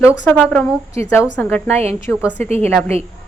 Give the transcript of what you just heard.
लोकसभा प्रमुख, जिजाऊ संघटना यांची उपस्थितीही लाभली.